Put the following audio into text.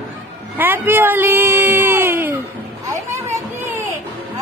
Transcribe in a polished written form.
Happy Holi.